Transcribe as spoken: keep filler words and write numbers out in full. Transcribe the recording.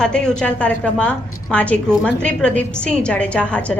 ખાતે યોજાયેલ કાર્યક્રમમાં માજી ગૃહમંત્રી પ્રદીપસિંહ જાડેજા હાજર.